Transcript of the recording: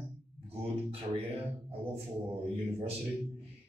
Good career. I work for university.